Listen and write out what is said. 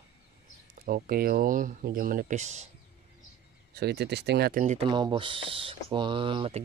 Okay yung medyo manipis. So ititesting natin dito mga boss kung matigas.